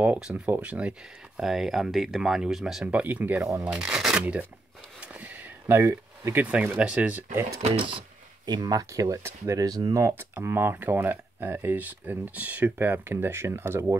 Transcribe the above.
Box, unfortunately, and the manual is missing, but you can get it online if you need it. Now, the good thing about this is it is immaculate. There is not a mark on it. It is in superb condition as it was.